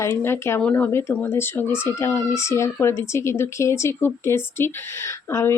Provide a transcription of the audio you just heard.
জানি না কেমন হবে, তোমাদের সঙ্গে সেটাও আমি শেয়ার করে দিচ্ছি, কিন্তু খেয়েছি, খুব টেস্টি। আমি।